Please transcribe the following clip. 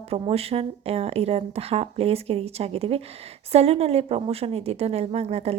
Promotion ಇರೋಂತಹ ಪ್ಲೇಸ್ಗೆ reach ಆಗಿದ್ದೀವಿ. ಸಲೂನಲ್ಲಿ promotion ಇದ್ದಿದ್ದು ನೆಲಮಂಗಲದಲ್ಲಿ.